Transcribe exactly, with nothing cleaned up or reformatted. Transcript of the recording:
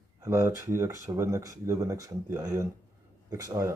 Helaia three x, seven x, eleven x kan tih ah hian x aiah.